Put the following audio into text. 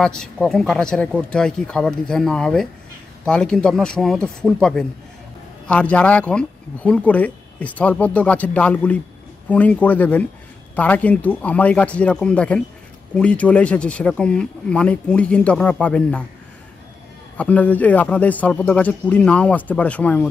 গাছ কখন কাটাছাড়াই করতে হয়, কি খাবার দিতে হয় না হবে, তাহলে কিন্তু আপনার সময় মতো ফুল পাবেন। আর যারা এখন ভুল করে স্থলপদ্ম গাছের ডালগুলি প্রুনিং করে দেবেন, তারা কিন্তু আমার এই গাছে যেরকম দেখেন কুঁড়ি চলে এসেছে, সেরকম মানে কুঁড়ি কিন্তু আপনারা পাবেন না। আপনাদের স্থলপদ্ম গাছে কুঁড়ি নাও আসতে পারে সময় মতো।